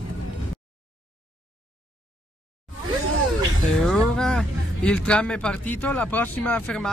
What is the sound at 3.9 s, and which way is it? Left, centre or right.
Speech, centre.